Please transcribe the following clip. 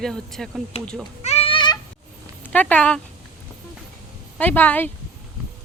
হচ্ছে এখন পুজো। Tata, bye bye.